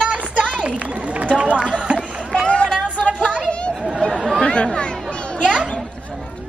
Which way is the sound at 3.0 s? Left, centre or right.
Left.